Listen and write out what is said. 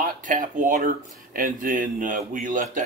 Hot tap water, and then we let that